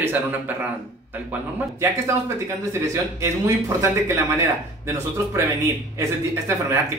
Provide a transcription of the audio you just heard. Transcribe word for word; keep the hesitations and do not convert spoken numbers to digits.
Una perra tal cual normal. Ya que estamos platicando de esterilización, es muy importante que la manera de nosotros prevenir ese, esta enfermedad que